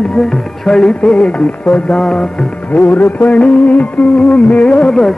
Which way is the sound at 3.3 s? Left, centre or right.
Left.